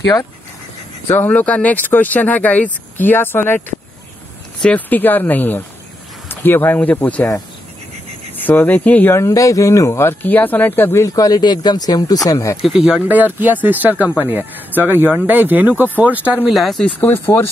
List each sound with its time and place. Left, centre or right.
1.3 s speech: left
4.6 s speech: left
8.5 s speech: left
9.3 s speech: left
9.9 s speech: left
11.1 s speech: left
12.6 s speech: centre
13.0 s speech: right
16.4 s speech: centre
17.0 s speech: left